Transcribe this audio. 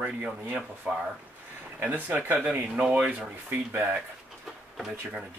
Radio and the amplifier. And this is going to cut down any noise or any feedback that you're going to get.